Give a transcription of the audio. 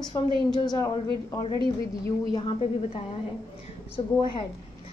From the angels are already with you, यहाँ पे भी बताया है। So go ahead.